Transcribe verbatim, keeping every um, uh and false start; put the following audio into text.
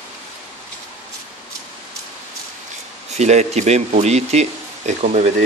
Filetti ben puliti e come vedete.